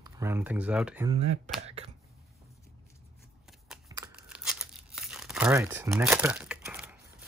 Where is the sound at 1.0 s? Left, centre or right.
Right.